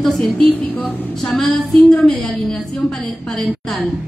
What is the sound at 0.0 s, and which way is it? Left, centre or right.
Speech, centre.